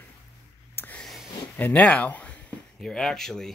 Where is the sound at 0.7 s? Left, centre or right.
Left.